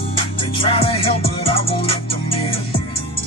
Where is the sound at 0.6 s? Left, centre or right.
Centre.